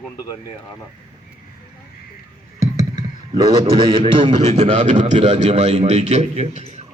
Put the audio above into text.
കൊണ്ട് തന്നെയാണ്. ലോകത്തിലെ ഏറ്റവും വലിയ ജനാധിപത്യ രാജ്യമായ ഇന്ത്യക്ക്.